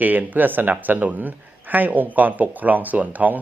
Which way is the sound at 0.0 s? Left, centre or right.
Right.